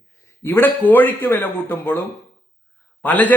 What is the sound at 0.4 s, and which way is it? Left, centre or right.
A man's voice, left.